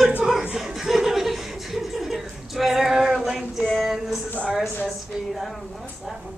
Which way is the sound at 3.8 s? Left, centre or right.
Centre.